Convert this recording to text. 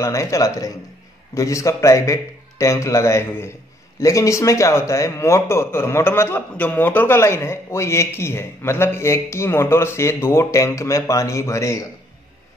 चलाना है चलाते रहेंगे, जो जिसका प्राइवेट टैंक लगाए हुए है। लेकिन इसमें क्या होता है, मोटर मतलब जो मोटर का लाइन है वो एक ही है, मतलब एक ही मोटर से दो टैंक में पानी भरेगा।